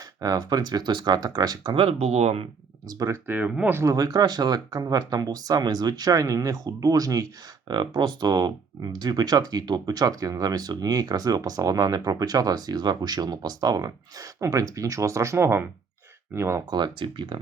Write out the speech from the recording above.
В принципі, хтось скаже, так краще конверт було зберегти. Можливо, і краще, але конверт там був самий звичайний, не художній. Просто дві печатки, і то печатки замість однієї красиво поставила. Вона не пропечаталась і зверху ще одну поставили. Ну, в принципі, нічого страшного. Мені вона в колекцію піде.